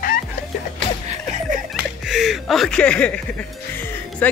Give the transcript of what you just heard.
Okay. So.